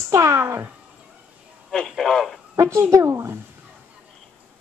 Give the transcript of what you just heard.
Skylar. Hey, Skylar. What you doing?